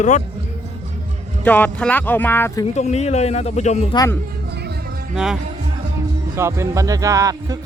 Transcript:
รถ จอดทะลักออกมาถึงตรงนี้เลยนะท่านผู้ชมทุกท่าน นะ ก็เป็นบรรยากาศคึก